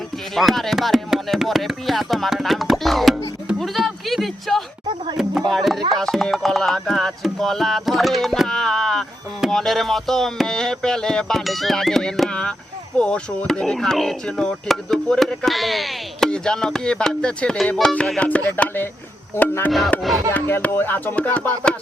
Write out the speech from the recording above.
বারে বারে মনে পড়ে পিয়া তোমার নামটি। গুরুদেব কি দিচ্ছ? বাড়ির কাছে কলা গাছ কলা ধরে না, মনের মতো মেয়ে পেলে বালিশ লাগে না। পরশু দিন খালি ছিল ঠিক দুপুরের কালে, কি জানো কি ভাবতেছিলে বসে গাছের ডালে, উন্নাটা উড়িয়া গেল আচমকা বাতাস।